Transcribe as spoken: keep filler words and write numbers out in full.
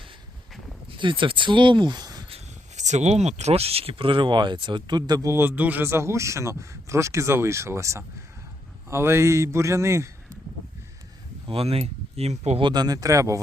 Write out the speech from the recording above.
Дивіться, в цілому, в цілому трошечки проривається. От тут, де було дуже загущено, трошки залишилося. Але і бур'яни, вони, їм погода не треба.